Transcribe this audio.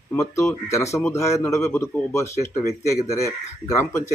ಮತ್ತು ಜನಸಮುದಾಯದ ನಡುವೆ ಬದುಕುವ ಒಬ್ಬ ಶ್ರೇಷ್ಠ ವ್ಯಕ್ತಿಯಾಗಿದ್ದಾರೆ. ಗ್ರಾಮ ಪಂಚಾಯತ್.